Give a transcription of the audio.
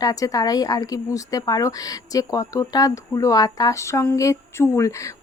আছে তারাই আর কি বুঝতে পারো যে কতটা ধুলো, আর তার সঙ্গে চুল।